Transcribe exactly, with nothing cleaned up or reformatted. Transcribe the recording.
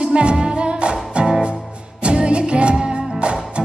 It matter? Do you care?